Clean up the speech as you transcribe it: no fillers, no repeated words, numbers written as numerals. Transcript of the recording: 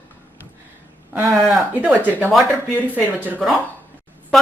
இது வச்சிருக்கேன், water purifier வச்சிருக்கிறோம்.